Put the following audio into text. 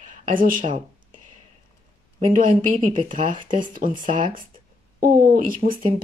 Also schau, wenn du ein Baby betrachtest und sagst, oh, ich muss dem